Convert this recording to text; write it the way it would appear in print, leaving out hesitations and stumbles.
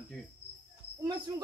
Umesunga.